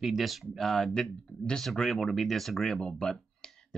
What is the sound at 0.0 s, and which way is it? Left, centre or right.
Speech, centre.